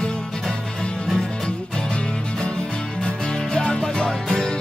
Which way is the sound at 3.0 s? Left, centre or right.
Left.